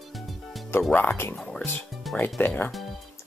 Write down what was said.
The rocking horse, right there.